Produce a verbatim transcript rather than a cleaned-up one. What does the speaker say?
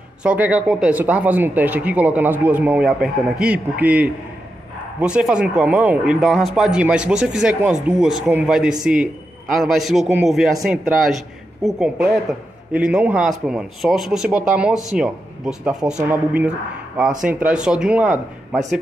Só o que é que acontece? Eu tava fazendo um teste aqui, colocando as duas mãos e apertando aqui, porque você fazendo com a mão, ele dá uma raspadinha. Mas se você fizer com as duas, como vai descer, vai se locomover a centragem por completa, ele não raspa, mano. Só se você botar a mão assim, ó. Você tá forçando a bobina, a centragem só de um lado. Mas se você